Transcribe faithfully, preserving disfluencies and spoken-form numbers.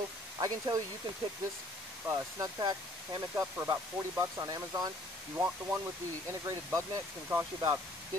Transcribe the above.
I can tell you, you can pick this uh, Snugpak hammock up for about forty bucks on Amazon. If you want the one with the integrated bug net, it's gonna cost you about